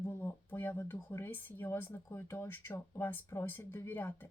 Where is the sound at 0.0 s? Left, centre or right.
Left.